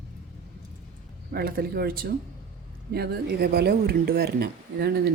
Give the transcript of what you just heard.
വെള്ളത്തിലേക്ക് ഒഴിച്ചു. ഇനി അത് ഇതേപോലെ ഉരുണ്ട് വരണം. ഇതാണ് ഇതിന്റെ.